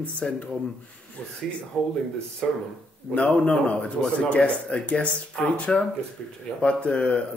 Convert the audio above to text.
Zentrum. Was he holding this sermon? No. It was a guest preacher. Guest preacher, yeah. But the